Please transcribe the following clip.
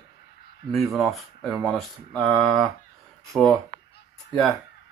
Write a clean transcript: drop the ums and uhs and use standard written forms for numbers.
moving off, if I'm honest. But yeah.